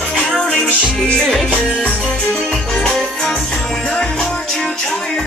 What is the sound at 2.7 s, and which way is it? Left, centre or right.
Music, centre.